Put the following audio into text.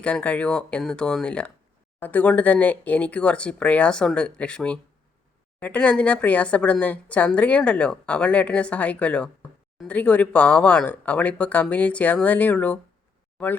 കഴിയുമോ എന്ന് തോന്നുന്നില്ല. അതുകൊണ്ട് തന്നെ എനിക്ക് കുറച്ച് പ്രയാസമുണ്ട് ലക്ഷ്മി. ഏട്ടൻ എന്തിനാ പ്രയാസപ്പെടുന്നത്? ചന്ദ്രികയുണ്ടല്ലോ, അവൾ ഏട്ടനെ സഹായിക്കുമല്ലോ. ചന്ദ്രിക ഒരു പാവാണ്. അവളിപ്പോൾ കമ്പനിയിൽ ചേർന്നതല്ലേ ഉള്ളൂ. അവൾ.